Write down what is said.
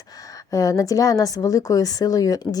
Наділяє нас великою силою.